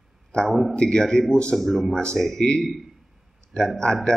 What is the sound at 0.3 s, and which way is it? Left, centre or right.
Speech, centre.